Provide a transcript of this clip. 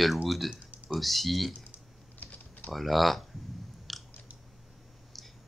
Wood aussi. Voilà.